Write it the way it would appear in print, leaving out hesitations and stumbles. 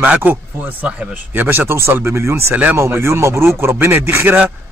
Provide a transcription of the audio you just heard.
معاكم؟ فوق الصح يا باشا. يا باشا توصل بمليون سلامه ومليون مبروك، وربنا يديك خيرها.